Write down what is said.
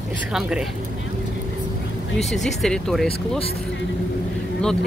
Is hungry. You see, this territory is closed. Not